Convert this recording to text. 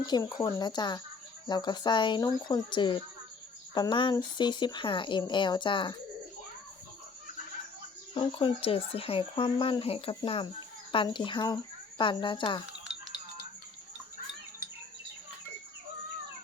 เข้มข้นนะจ้า แล้วก็ใส่นมข้นจืด ประมาณ 45 ml จ้า นมข้นจืดสิให้ความมันให้กับน้ำปั่นที่เราปั่นนะจ้า